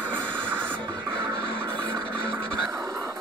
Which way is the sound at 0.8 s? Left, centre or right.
Right.